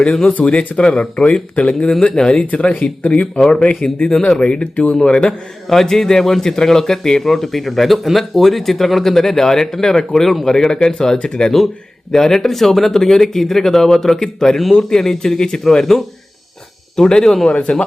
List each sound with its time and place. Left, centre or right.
0.4 s speech: left
1.9 s speech: centre
5.6 s speech: centre
17.5 s speech: left